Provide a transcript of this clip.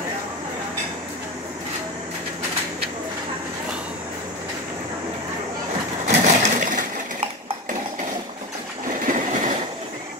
(no speech)